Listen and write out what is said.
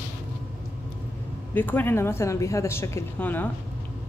بيكون عندنا مثلا بهذا الشكل هنا.